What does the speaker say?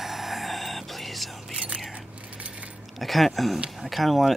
Please don't be in here. I kind of want